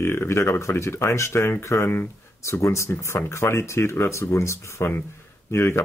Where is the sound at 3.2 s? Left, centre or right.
Left.